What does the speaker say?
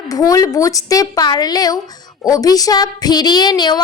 ভুল বুঝতে পারলেও অভিশাপ ফিরিয়ে নেওয়া।